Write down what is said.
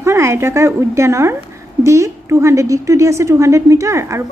এখন আয়তাকাৰ উদ্যানৰ দিশ 200, দিশটো দি আছে 200 মিটাৰ আৰু।